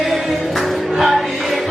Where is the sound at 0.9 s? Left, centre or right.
Centre.